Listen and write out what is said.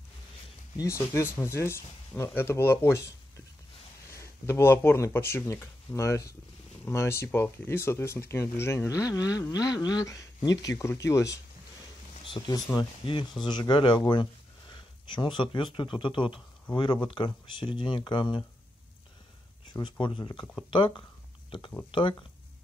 И, соответственно, здесь, ну, это была ось. Это был опорный подшипник на оси палки. И, соответственно, такими движениями нитки крутилось, соответственно, и зажигали огонь. Чему соответствует вот эта вот выработка посередине камня. Все использовали как вот так, так и вот так.